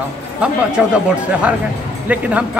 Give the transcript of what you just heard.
हम 14 वोट से हार गए, लेकिन हम।